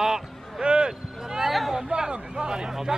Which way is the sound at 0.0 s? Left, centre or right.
Centre.